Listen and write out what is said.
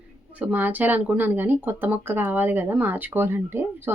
So మార్చేయాలనుకుంటున్నాను కానీ కొత్త మొక్క కావాలి కదా మార్చుకోవాలంటే. సో.